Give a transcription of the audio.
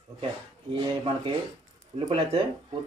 Okay, ఈ మనకి ఉల్లిపాయలు అయితే పూర్తి.